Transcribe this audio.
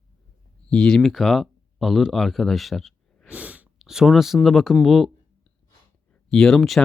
20K alır arkadaşlar. Sonrasında bakın bu yarım çember.